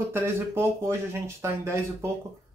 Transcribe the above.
13 e pouco, hoje a gente está em 10 e pouco.